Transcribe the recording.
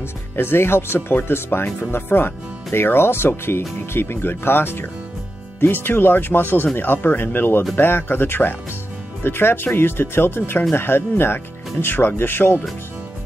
as they help support the spine from the front. They are also key in keeping good posture. These two large muscles in the upper and middle of the back are the traps. The traps are used to tilt and turn the head and neck and shrug the shoulders.